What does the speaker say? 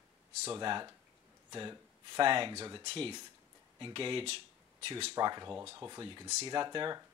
so that the fangs or the teeth engage two sprocket holes. Hopefully you can see that there.